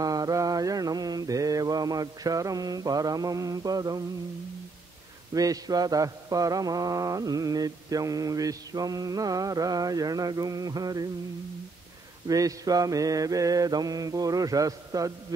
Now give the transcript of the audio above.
नारायणं देवमक्षरं परमं पदम् विश्वतः परमान्नित्यं विश्वं नारायणगुं हरिं विश्वमेवेदं पुरुषस्तद्।